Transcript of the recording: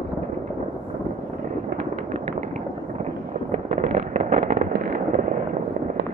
(no speech)